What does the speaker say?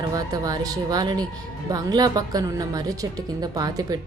తర్వాత వారి శవాలని బంగ్లా పక్కనున్న మర్రి చెట్టు కింద పాతిపెట్టారు.